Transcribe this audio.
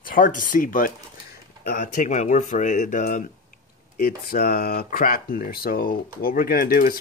It's hard to see, but take my word for it, it's cracked in there. So what we're gonna do is